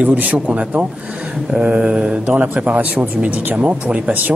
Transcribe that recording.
L'évolution qu'on attend dans la préparation du médicament pour les patients.